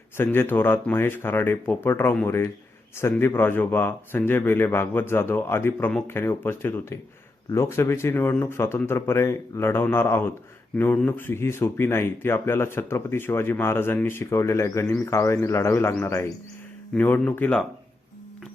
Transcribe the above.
संजय थोरात, महेश खराडे, पोपटराव मोरे, संदीप राजोबा, संजय बेले, भागवत जाधव आदी प्रामुख्याने उपस्थित होते. लोकसभेची निवडणूक स्वतंत्रपणे लढवणार आहोत. निवडणूक ही सोपी नाही. ती आपल्याला छत्रपती शिवाजी महाराजांनी शिकवलेल्या गनिमी काव्याने लढावी लागणार आहे. निवडणुकीला.